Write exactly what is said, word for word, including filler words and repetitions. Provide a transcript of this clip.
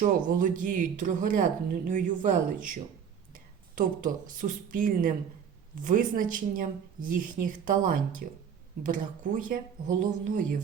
Що володіють другорядною величчю, тобто суспільним визначенням їхніх талантів. Бракує головної.